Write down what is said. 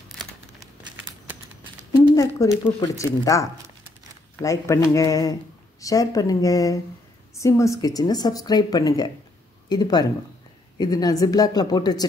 இந்த குறிப்பு பிடிச்சிருந்தா லைக் பண்ணுங்கள், ஷேர் பண்ணுங்கள், சிமோஸ் கிச்சனை சப்ஸ்கிரைப் பண்ணுங்கள். இது பாருங்கள், இது நான் ஜிப்லாக்கில் போட்டு வச்சு.